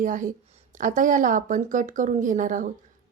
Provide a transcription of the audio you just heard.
आहे. आता याला आपण कट करून घेणार आहोत.